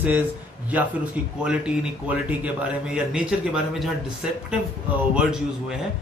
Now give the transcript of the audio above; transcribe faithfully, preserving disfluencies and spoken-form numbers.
या फिर उसकी क्वालिटी, इनइक्वालिटी के बारे में या नेचर के बारे में जहां deceptive words use हुए हैं।